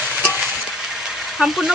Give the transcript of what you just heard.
সম্পূর্ণ।